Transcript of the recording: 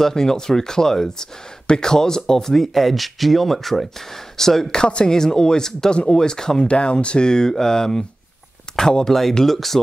Certainly not through clothes, because of the edge geometry. So cutting doesn't always come down to how a blade looks.